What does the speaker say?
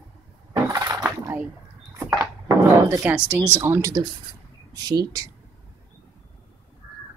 I put all the castings onto the sheet.